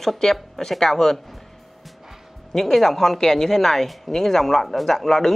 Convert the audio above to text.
Suất chép nó sẽ cao hơn. Những cái dòng Honke như thế này, những cái dòng loa dạng loa đứng.